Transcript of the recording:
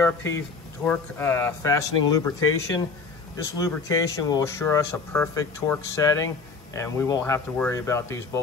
ARP Torque fastening lubrication. This lubrication will assure us a perfect torque setting, and we won't have to worry about these bolts.